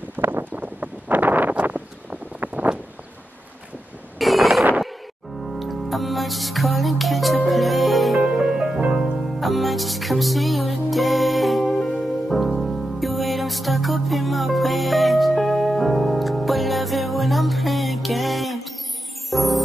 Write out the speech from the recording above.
I might just call and catch a play. I might just come see you today. You wait, I'm stuck up in my ways. But love it when I'm playing games.